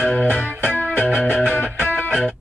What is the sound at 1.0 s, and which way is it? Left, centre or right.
Music, centre.